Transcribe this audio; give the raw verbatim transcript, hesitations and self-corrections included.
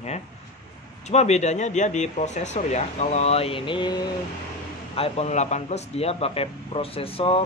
Ya. Cuma bedanya dia di prosesor ya. Kalau ini iPhone delapan Plus dia pakai prosesor.